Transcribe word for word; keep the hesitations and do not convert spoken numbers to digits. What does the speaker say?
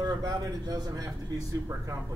About it, it doesn't have to be super complicated.